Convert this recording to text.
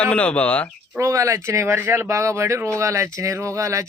అమ్మినావు బావా? రోగాలు వచ్చినాయి, వర్షాలు బాగా పడి రోగాలు వచ్చినాయి. రోగాలు.